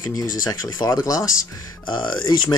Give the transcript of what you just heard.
Can use is actually fiberglass. Each